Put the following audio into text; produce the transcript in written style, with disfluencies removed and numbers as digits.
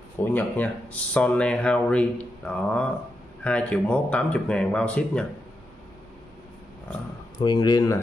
Của Nhật nha, Sone Haori. Đó, 2 triệu 1 80 ngàn bao ship nha. Đó, nguyên riêng nè.